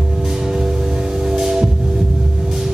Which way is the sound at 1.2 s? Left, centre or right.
Centre.